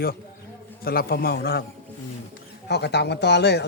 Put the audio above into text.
อยู่สำหรับพ่อเมาเนาะครับ เฮาก็ตามกันต่อเลย